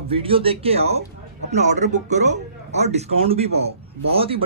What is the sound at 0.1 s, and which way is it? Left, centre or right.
Speech, centre.